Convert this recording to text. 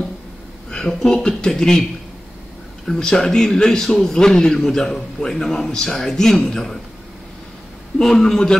حقوق التدريب. المساعدين ليسوا ظل المدرب، وإنما مساعدين المدرب. مو المدرب.